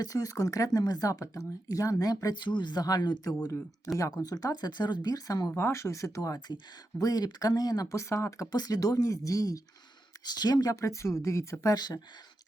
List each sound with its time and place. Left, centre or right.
0.0 s speech: left
2.3 s speech: left
2.8 s speech: left
5.5 s speech: left
7.0 s speech: left
7.9 s speech: left
8.5 s speech: left
10.2 s speech: left
11.7 s speech: left